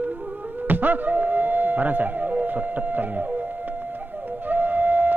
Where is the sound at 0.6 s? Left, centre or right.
Right.